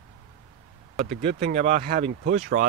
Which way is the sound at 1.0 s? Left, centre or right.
Centre.